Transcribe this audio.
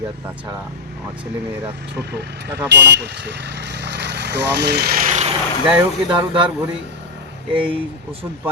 আর তাছাড়া আমার ছেলে মেয়েরা ছোট, লেখাপড়া করছে। তো আমি যাই হোক ধার উধার ঘুরি, এই ওষুধ।